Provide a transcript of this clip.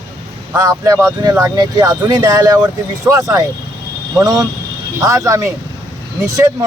हा आपल्या बाजूने लागण्याची अजूनही न्यायालयावरती विश्वास आहे. म्हणून आज आम्ही निषेध.